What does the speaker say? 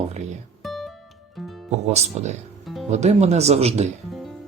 Господи, веди мене завжди.